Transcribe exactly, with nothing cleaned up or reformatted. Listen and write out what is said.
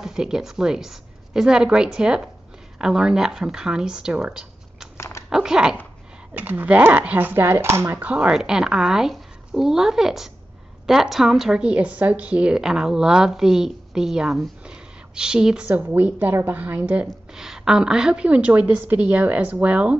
If it gets loose. Isn't that a great tip? I learned that from Connie Stewart. Okay, that has got it for my card, and I love it. That Tom Turkey is so cute, and I love the, the um, sheaths of wheat that are behind it. Um, I hope you enjoyed this video as well.